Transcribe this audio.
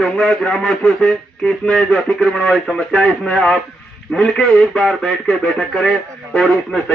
कहूंगा ग्रामवासियों से कि इसमें जो अतिक्रमण वाली समस्या है, इसमें आप मिलके एक बार बैठ के बैठक करें और इसमें।